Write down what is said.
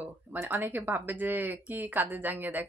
মানে অনেকে ভাববে যে কি কাঁধে জাঙ্গিয়ে দেখা।